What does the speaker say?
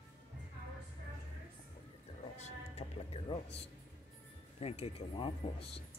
Girls, a couple of girls. Pancake and waffles.